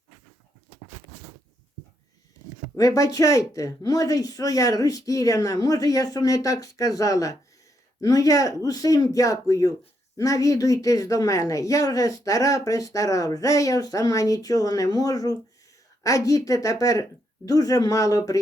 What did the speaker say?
Вибачайте, може, що я розтіряна, може, я що не так сказала. Ну, я усім дякую. Навідуйтесь до мене. Я вже стара престара, вже я сама нічого не можу, а діти тепер дуже мало приїжджають.